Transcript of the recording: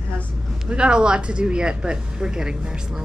We got a lot to do yet, but we're getting there slowly.